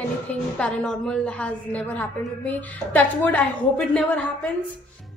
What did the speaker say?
Anything paranormal has never happened with me. Touch wood, I hope it never happens.